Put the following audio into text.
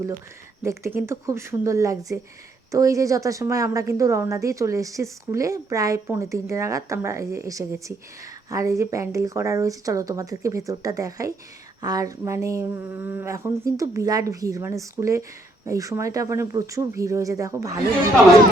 দেখতে কিন্তু খুব সুন্দর লাগছে। তো এই যে যথাসময় আমরা কিন্তু রওনা দিয়ে চলে এসেছি স্কুলে, প্রায় 2:45 নাগাদ আমরা এই যে এসে গেছি। আর এই যে প্যান্ডেল করা রয়েছে, চলো তোমাদেরকে ভেতরটা দেখাই। আর মানে এখন কিন্তু বিরাট ভিড়, মানে স্কুলে এই সময়টা মানে প্রচুর ভিড় হয়েছে, দেখো ভালো ভিড়।